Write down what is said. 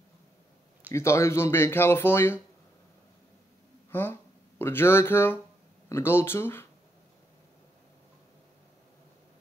You thought he was going to be in California? Huh? With a Jheri curl and a gold tooth?